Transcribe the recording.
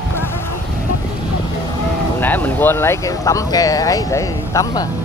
Hồi nãy mình quên lấy cái tấm cái ấy để tắm.